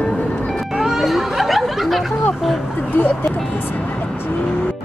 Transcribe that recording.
Nang ka pa te du te ka sa.